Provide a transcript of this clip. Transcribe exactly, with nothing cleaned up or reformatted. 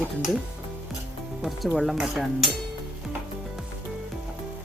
കുറച്ച് വെള്ളം വറ്റാനുണ്ട്.